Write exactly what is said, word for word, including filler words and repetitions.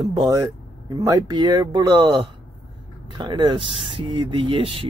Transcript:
But you might be able to kind of see the issue.